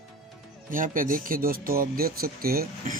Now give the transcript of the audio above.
यहाँ पे देखिए दोस्तों, आप देख सकते हैं।